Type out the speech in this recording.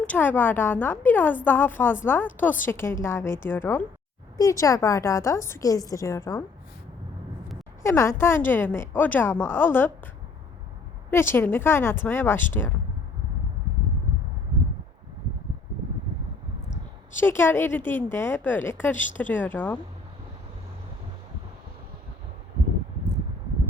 Çay bardağından biraz daha fazla toz şeker ilave ediyorum. Bir çay bardağı da su gezdiriyorum. Hemen tenceremi ocağıma alıp reçelimi kaynatmaya başlıyorum. Şeker eridiğinde böyle karıştırıyorum.